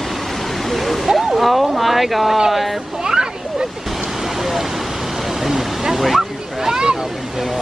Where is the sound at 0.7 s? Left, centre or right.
Centre.